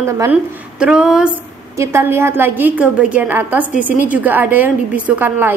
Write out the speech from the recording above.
Teman-teman. Terus kita lihat lagi ke bagian atas, di sini juga ada yang dibisukan lagi.